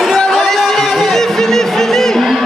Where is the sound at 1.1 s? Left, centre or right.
Centre.